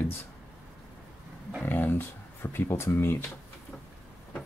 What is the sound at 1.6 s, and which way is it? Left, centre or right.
Speech, left.